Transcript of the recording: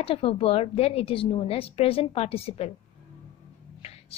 Of a verb, then it is known as present participle.